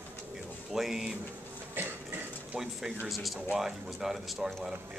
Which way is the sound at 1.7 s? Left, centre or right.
Right.